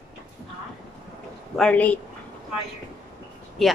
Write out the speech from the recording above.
You are late. Yeah.